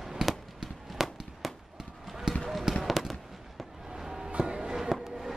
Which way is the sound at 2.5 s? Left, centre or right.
Centre.